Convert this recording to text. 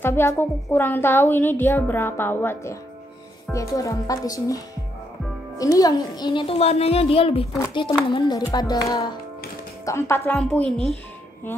Tapi aku kurang tahu ini dia berapa watt ya. Yaitu ada 4 di sini. Ini yang ini tuh warnanya dia lebih putih teman-teman daripada keempat lampu ini ya.